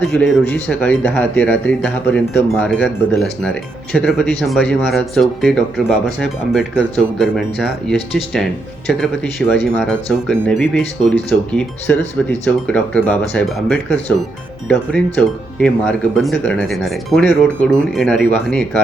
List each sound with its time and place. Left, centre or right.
0.0 s speech: centre
9.5 s speech: centre
12.5 s speech: centre